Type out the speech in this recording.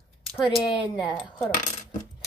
Put it in the, hold on.